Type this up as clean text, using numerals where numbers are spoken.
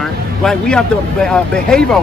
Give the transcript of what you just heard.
Right? We have to behave.